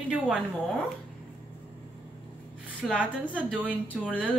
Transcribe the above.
Do one more. Flatten the dough into little